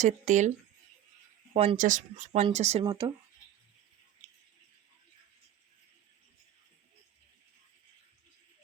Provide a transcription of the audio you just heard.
তেল 50-এর মতো।